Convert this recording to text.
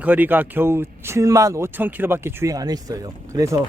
거리가 겨우 7만 5천 킬로 밖에 주행 안 했어요. 그래서